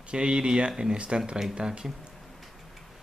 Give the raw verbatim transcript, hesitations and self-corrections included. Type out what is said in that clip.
Que iría en esta entradita aquí.